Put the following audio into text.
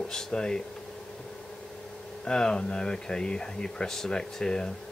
State. Oh no, okay, you press select here.